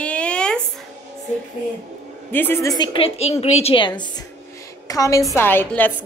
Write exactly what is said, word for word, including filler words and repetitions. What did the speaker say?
Is Secret. This is the secret ingredients. Come inside. Let's